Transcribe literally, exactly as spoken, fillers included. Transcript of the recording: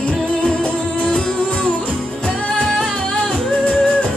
Ooh, oh.